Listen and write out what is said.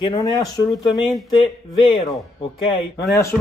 Che non è assolutamente vero, ok? Non è assolutamente